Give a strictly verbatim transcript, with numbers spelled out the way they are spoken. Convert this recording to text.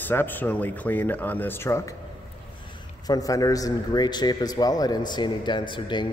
Exceptionally clean on this truck. Front fender is in great shape as well. I didn't see any dents or dings.